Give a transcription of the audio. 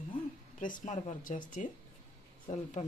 Press ಮಾಡಬಾರ್ದು ಜಾಸ್ತಿ, ಸ್ವಲ್ಪ.